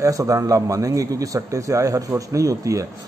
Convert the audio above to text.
असाधारण लाभ मानेंगे, क्योंकि सट्टे से आय हर वर्ष नहीं होती है।